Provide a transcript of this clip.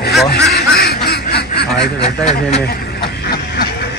Ai tu tai ase ne.